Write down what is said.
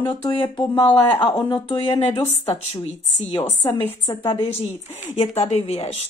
Ono to je pomalé a ono to je nedostačující, jo, se mi chce tady říct. Je tady věšť.